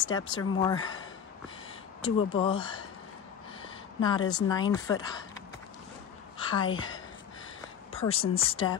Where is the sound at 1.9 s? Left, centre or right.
Centre.